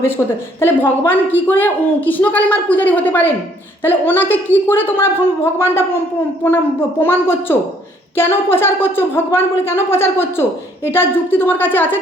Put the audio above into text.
প্রবেশ করতে। তাহলে ভগবান কি করে কৃষ্ণকালী মার পূজারী হতে পারেন? তাহলে ওনাকে কি করে তোমরা ভগবানটা প্রমাণ করছো? কেন প্রচার করছো ভগবান বলে কেন প্রচার করছো? এটার যুক্তি তোমার কাছে আছে?